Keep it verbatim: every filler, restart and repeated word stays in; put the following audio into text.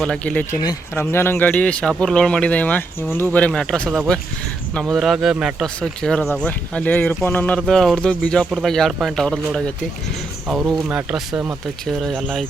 ಹೊಲಕ್ಕೆ ಇಲ್ಲಿ ಹಚ್ಚೀನಿ. ರಂಜಾನ್ ಗಾಡಿ ಶಾಪುರ್ ಲೋಡ್ ಮಾಡಿದ ಇವ. ಇವಂದು ಬರೀ ಮ್ಯಾಟ್ರಸ್ ಅದಾವ. ನಮ್ಮದ್ರಾಗ ಮ್ಯಾಟ್ರಸ್, ಚೇರ್ ಅದಾವ. ಅಲ್ಲಿ ಇರ್ಫಾನ್ ಅನ್ನೋರ್ದು ಅವ್ರದ್ದು ಬಿಜಾಪುರದಾಗ ಎರಡು ಪಾಯಿಂಟ್ ಅವ್ರದ್ದು ಲೋಡ್ ಆಗೈತಿ. ಅವರು ಮ್ಯಾಟ್ರಸ್ ಮತ್ತು ಚೇರ್ ಎಲ್ಲ ಐತಿ.